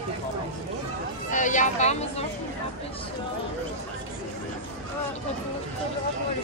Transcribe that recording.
Ja, warme Socken habe ich.